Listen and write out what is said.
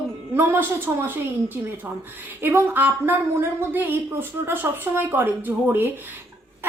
9 মাসে 6 মাসে ইন্টিমেট হন এবং আপনার মনের মধ্যে এই প্রশ্নটা সবসময় করে ঝরে।